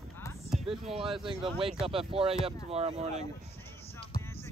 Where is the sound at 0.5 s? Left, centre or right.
Centre.